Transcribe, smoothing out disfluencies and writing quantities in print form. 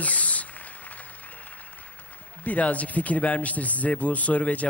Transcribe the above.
Birazcık fikir vermiştir size bu soru ve cevap.